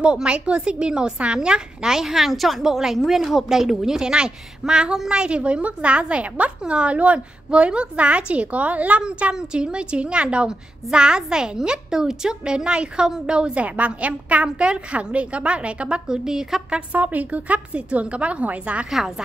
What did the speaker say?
Bộ máy cưa xích pin màu xám nhá. Đấy, hàng chọn bộ này nguyên hộp đầy đủ như thế này. Mà hôm nay thì với mức giá rẻ bất ngờ luôn, với mức giá chỉ có 599.000 đồng, giá rẻ nhất từ trước đến nay, không đâu rẻ bằng, em cam kết khẳng định các bác đấy. Các bác cứ đi khắp các shop đi, cứ khắp thị trường các bác hỏi giá khảo giá.